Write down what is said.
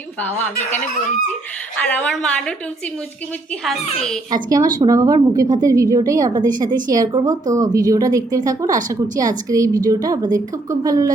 বাবা, আমি এখানে বলছি আর আমার মানু টুপসি মুচকি মুচকি হাসছে। আজকে আমার সোনা বাবার মুখে ভাতের ভিডিওটাই আপনাদের সাথে শেয়ার করব। তো ভিডিওটা দেখতে থাকুন, আশা করছি আজকের এই ভিডিওটা আপনাদের খুব খুব ভালো লাগবে।